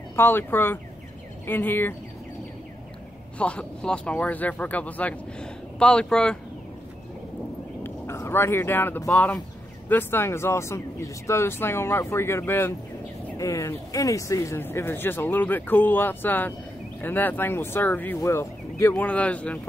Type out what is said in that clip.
Polypro in here. Lost my words there for a couple of seconds. Polypro right here down at the bottom. This thing is awesome. You just throw this thing on right before you go to bed in any season, if it's just a little bit cool outside, and that thing will serve you well. You get one of those and